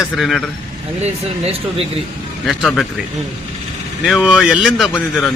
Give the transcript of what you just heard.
ಹೆಸರು ಏನು ಹೇಳ್ರಿ? ಅಂಗಡಿ ಹೆಸರು ನೆಕ್ಸ್ಟ್ ಬೇಕ್ರಿ. ನೆಕ್ಸ್ಟ್ ಬೇಕ್ರಿ. ನೀವು ಎಲ್ಲಿಂದ ಬಂದಿದ್ದೀರಾ?